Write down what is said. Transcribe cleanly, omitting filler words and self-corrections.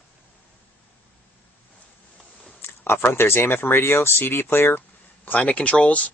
Up front there's AM/FM radio, CD player, climate controls.